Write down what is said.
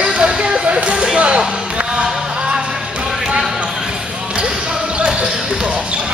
いけるぞいけるぞ。